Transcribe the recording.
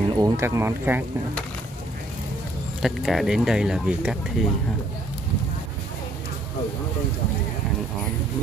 Uống các món khác nữa. Tất cả đến đây là vì Cát Thy ha. Ăn uống.